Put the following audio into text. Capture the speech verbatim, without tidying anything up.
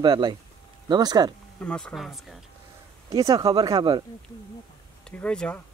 तपाईँहरूलाई नमस्कार। नमस्कार। के छ खबर खाबर? ठिकै छ।